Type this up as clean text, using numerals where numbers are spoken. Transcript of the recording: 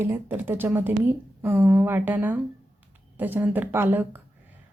तर त्याच्यामध्ये मी वाटाणा, त्याच्यानंतर पालक.